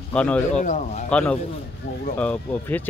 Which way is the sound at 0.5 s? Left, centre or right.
Left.